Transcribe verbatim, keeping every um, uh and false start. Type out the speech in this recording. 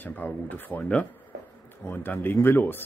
Ein paar gute Freunde. Und dann legen wir los.